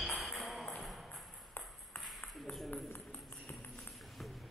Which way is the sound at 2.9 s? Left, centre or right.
Left.